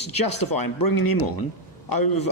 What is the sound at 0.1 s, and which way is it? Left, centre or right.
A man's voice, left.